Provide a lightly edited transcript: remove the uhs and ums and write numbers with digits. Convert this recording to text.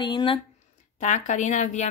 Karina, tá? Karina via